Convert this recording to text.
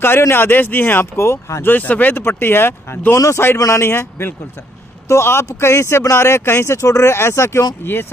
अधिकारियों ने आदेश दिए हैं आपको, जो इस सफेद पट्टी है दोनों साइड बनानी है। बिल्कुल सर। तो आप कहीं से बना रहे हैं, कहीं से छोड़ रहे हैं, ऐसा क्यों? ये।